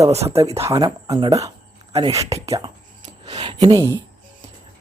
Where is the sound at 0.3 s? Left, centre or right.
Centre.